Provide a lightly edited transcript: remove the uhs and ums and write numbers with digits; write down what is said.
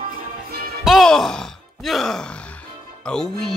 Oh! Yeah. Oh.